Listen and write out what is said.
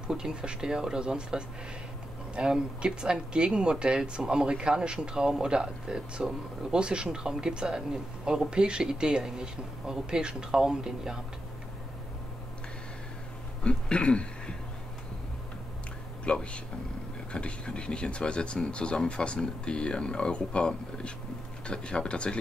Putin-Versteher oder sonst was. Gibt es ein Gegenmodell zum amerikanischen Traum oder zum russischen Traum? Gibt es eine europäische Idee eigentlich, einen europäischen Traum, den ihr habt? Glaube ich, könnte ich nicht in zwei Sätzen zusammenfassen. Die Europa, ich habe tatsächlich